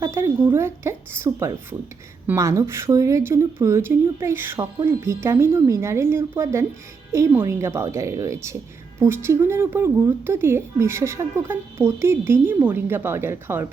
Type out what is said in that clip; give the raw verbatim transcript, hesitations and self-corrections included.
পাতার গুঁড়ো একটা সুপারফুড। মানব শরীরের জন্য প্রয়োজনীয় প্রায় সকল ভিটামিন ও মিনারেলের উপাদান এই মোরিঙ্গা পাউডারে রয়েছে। পুষ্টিগুণের উপর গুরুত্ব দিয়ে বিশেষজ্ঞগণ প্রতিদিনই মোরিঙ্গা পাউডার খাওয়ার।